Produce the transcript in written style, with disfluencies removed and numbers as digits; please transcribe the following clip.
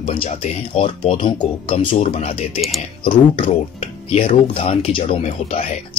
बन जाते हैं और पौधों को कमजोर बना देते हैं। रूट रोट, यह रोग धान की जड़ों में होता है।